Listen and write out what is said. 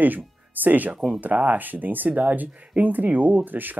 Seja contraste, densidade, entre outras.